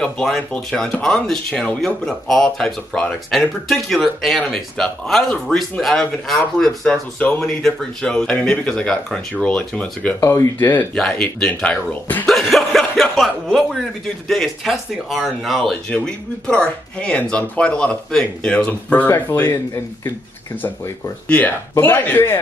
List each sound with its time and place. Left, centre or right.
0.0 s speech: centre
10.2 s speech: left
11.0 s speech: centre
12.3 s speech: centre
15.9 s speech: centre
18.7 s speech: left
21.3 s speech: left